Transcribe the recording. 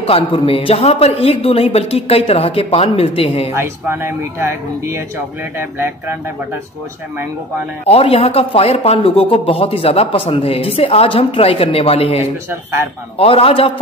कानपुर में, जहां पर एक दो नहीं बल्कि कई तरह के पान मिलते हैं। आइस पान है, मीठा है, गुंडी है, चॉकलेट है, ब्लैक करंट है, बटर स्कॉच है, मैंगो पान है। और यहाँ का फायर पान लोगों को बहुत ही ज्यादा पसंद है, जिसे आज हम ट्राई करने वाले हैं। स्पेशल फायर पान। और आज आप